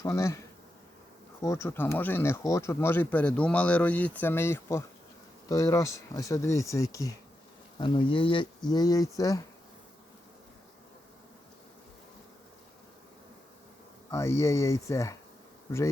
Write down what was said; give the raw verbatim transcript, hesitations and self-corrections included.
Вони хочуть, а може й не хочуть, може й передумали роїться, ми їх по той раз. Ось дивіться, які. А ну є, є, є яйце. А є яйце. Вже.